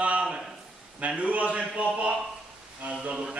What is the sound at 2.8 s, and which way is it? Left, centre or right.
Speech, right.